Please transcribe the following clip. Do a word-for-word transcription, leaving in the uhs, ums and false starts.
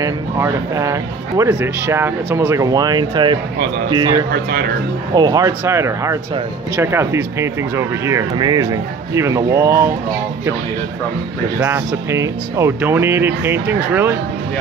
Artifact. What is it? Shaft? It's almost like a wine type Oh, it's a beer. Hard cider. Oh, hard cider, hard cider. Check out these paintings over here. Amazing. Even the wall. All donated from The vats of paints. Oh, donated paintings, really? Yeah.